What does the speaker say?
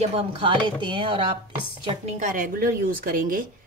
जब हम खा लेते हैं और आप इस चटनी का रेगुलर यूज़ करेंगे।